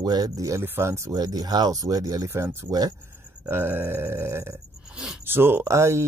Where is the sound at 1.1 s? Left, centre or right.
Right.